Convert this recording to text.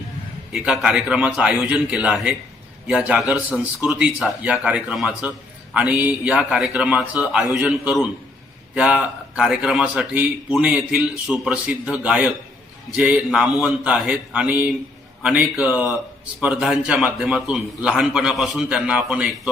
एका कार्यक्रमाचं आयोजन केलं आहे. या जागर संस्कृतीचा या कार्यक्रमाचं आणि या कार्यक्रमाचं आयोजन करून त्या कार्यक्रमासाठी पुणे येथील सुप्रसिद्ध गायक जे नामवंत आहेत आणि अनेक स्पर्धांच्या माध्यमातून लहानपणापासून त्यांना आपण ऐकतो.